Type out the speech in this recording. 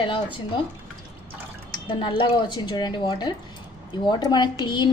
ఎలా వచ్చిందో, నల్లగా వచ్చింది చూడండి వాటర్. ఈ వాటర్ మనం క్లీన్.